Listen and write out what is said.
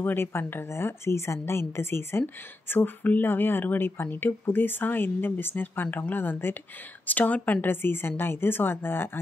அறுவடை பண்ணுறத சீசன் தான் இந்த சீசன். ஸோ ஃபுல்லாகவே அறுவடை பண்ணிவிட்டு புதுசாக எந்த பிஸ்னஸ் பண்ணுறாங்களோ அதை வந்துட்டு ஸ்டார்ட் பண்ணுற சீசன் தான் இது. ஸோ அதை.